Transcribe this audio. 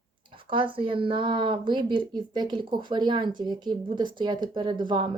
Вказує на вибір із декількох варіантів, який буде стояти перед вами.